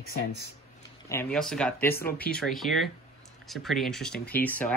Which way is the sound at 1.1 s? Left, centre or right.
Centre.